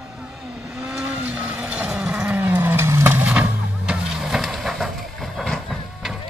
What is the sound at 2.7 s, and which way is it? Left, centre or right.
Vehicle, right.